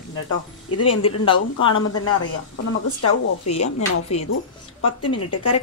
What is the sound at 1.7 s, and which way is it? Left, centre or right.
A woman's voice, left.